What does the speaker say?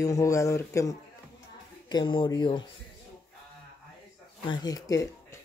Un jugador que murió. Así es que.